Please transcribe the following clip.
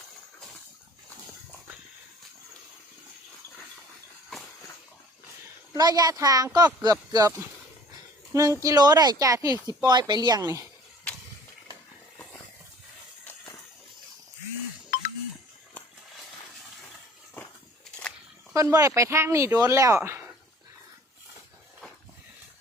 ระยะทางก็เกือบเกือบ 1 กิโลได้จ้าที่สิปล่อยไปเลี้ยงนี่ เพิ่นบ่ได้ไปทางนี้โดนแล้ว